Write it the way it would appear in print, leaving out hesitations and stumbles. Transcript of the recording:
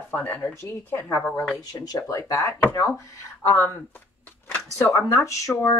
Fun energy. You can't have a relationship like that, you know? So I'm not sure.